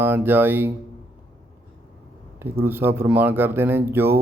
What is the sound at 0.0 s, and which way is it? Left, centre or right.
Mantra, centre.